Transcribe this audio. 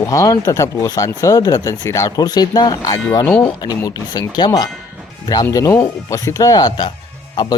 ચૌહાણ તથા પૂર્વ સાંસદ રતનસિંહ રાઠોડ સહિતના આગેવાનો અને મોટી સંખ્યામાં ગ્રામજનો ઉપસ્થિત રહ્યા હતા. આ.